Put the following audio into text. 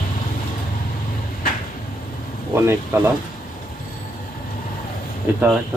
অনেক কালার। এটা একটা।